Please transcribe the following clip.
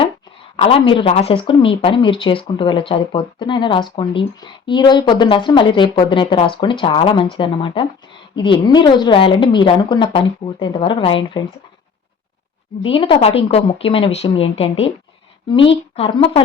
అలా మీరు రాసేసుకుని మీ పని మీరు చేసుకుంటూ వెళ్ళొచ్చు. అది పొద్దునైనా రాసుకోండి, ఈ రోజు పొద్దున్న రాసిన మళ్ళీ రేపు పొద్దునైతే రాసుకోండి, చాలా మంచిదన్నమాట. ఇది ఎన్ని రోజులు రాయాలంటే మీరు అనుకున్న పని పూర్తయ్యేంత వరకు రాయండి ఫ్రెండ్స్. దీనితో పాటు ఇంకో ముఖ్యమైన విషయం ఏంటంటే మీ కర్మఫలం.